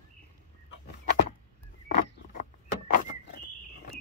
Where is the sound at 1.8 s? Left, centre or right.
Left.